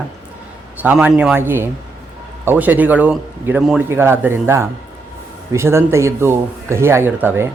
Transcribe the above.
ಸಾಮಾನ್ಯವಾಗಿ ಔಷಧಿಗಳು ಗಿಡಮೂಲಿಕೆಗಳಾದ್ದರಿಂದ ವಿಷದಂತೆ ಇದ್ದು ಕಹಿಯಾಗಿರ್ತವೆ.